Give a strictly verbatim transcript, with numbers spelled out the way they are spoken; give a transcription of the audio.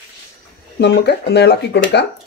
നമുക്ക് ഒന്ന് ഇളക്കി കൊടുക്കാം.